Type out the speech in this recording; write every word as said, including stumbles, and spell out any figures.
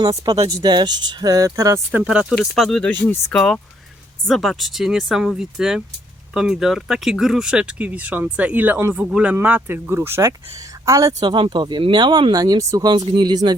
Spadać deszcz. Teraz temperatury spadły dość nisko. Zobaczcie, niesamowity pomidor. Takie gruszeczki wiszące. Ile on w ogóle ma tych gruszek. Ale co wam powiem, miałam na nim suchą zgniliznę.